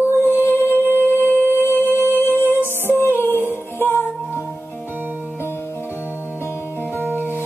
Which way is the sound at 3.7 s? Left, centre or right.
Left.